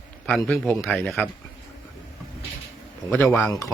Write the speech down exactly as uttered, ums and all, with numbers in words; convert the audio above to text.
พันธุ์ผึ้งโพรงไทยนะครับ ผมก็จะวาง